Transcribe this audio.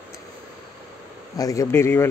அதுக்கு எப்படி.